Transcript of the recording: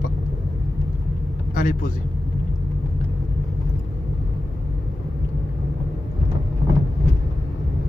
Pas. Allez, posez.